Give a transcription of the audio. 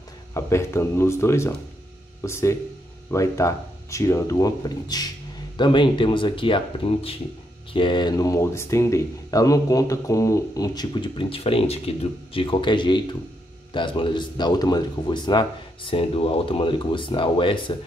Apertando nos dois, ó, você vai estar tirando uma print. Também temos aqui a print que é no modo estender. Ela não conta como um tipo de print diferente, que de qualquer jeito, das maneiras, da outra maneira que eu vou ensinar, sendo a outra maneira que eu vou ensinar ou essa,